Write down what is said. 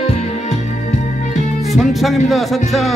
선창입니다. 선창.